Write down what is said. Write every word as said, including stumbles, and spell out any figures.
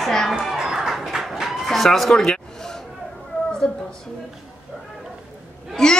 Sal. Sal scored again. Is the bus here? Yeah!